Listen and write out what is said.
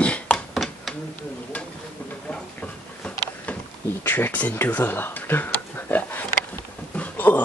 He tricks into the loft.